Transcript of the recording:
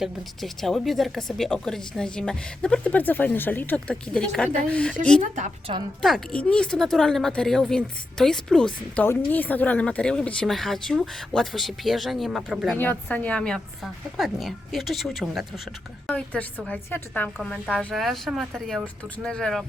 Jak będziecie chciały, bioderka sobie okryć na zimę. Naprawdę bardzo fajny szaliczek, taki delikatny. Wydaje mi się, że na tapczan. Tak, i nie jest to naturalny materiał, więc to jest plus. To nie jest naturalny materiał, nie będzie się mechacił, łatwo się pierze, nie ma problemu. Gniotca, nie amiotca. Dokładnie. Jeszcze się uciąga troszeczkę. No i też słuchajcie, ja czytałam komentarze, że materiały sztuczne, że